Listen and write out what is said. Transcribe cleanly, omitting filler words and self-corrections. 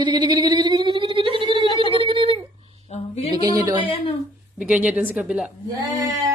Oh, bigay niya doon. Kay ano. Bigay niya doon sa kabila. Yeah!